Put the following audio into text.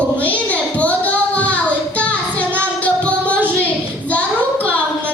Ми не подолали, Тася нам допоможи, за рукав.